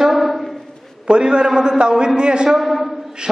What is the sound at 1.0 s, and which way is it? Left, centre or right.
A man's voice, right.